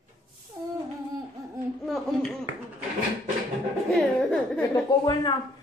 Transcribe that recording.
No. Me tocó buena.